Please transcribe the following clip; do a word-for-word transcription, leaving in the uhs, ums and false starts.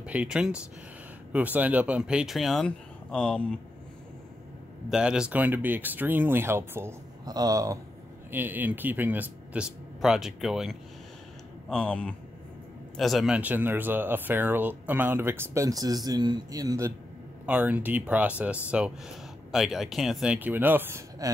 Patrons who have signed up on Patreon. Um, that is going to be extremely helpful uh, in, in keeping this, this project going. Um, as I mentioned, there's a, a fair amount of expenses in, in the R and D process, so I, I can't thank you enough.